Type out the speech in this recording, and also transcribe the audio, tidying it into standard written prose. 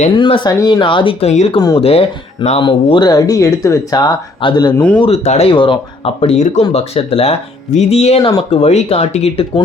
ஜென்ம சனியின் ஆதிக்கம் இருக்கும்போது நாம் ஒரு அடி எடுத்து வச்சா அதில் 100 தடை வரும். அப்படி இருக்கும் பட்சத்தில் விதியே நமக்கு வழி காட்டிக்கிட்டு.